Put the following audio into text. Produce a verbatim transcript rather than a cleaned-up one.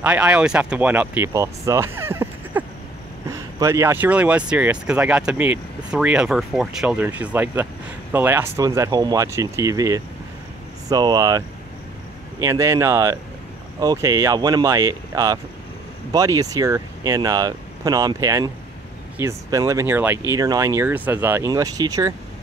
I, I always have to one-up people, so. But yeah, she really was serious because I got to meet three of her four children. She's like the, the last ones at home watching T V. So, uh, and then, uh, okay, yeah, one of my uh, buddies here in uh, Phnom Penh, he's been living here like eight or nine years as an English teacher.